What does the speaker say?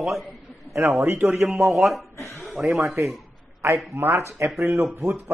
હોય, એના ઓડિટોરિયમમાં હોય, પણ એ માટે આ એક માર્ચ એપ્રિલનો ભૂત.